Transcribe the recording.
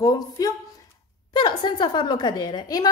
Gonfio, però senza farlo cadere.